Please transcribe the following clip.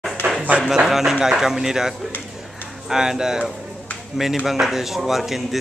5 months running I come in Iraq, and many Bangladesh work in this.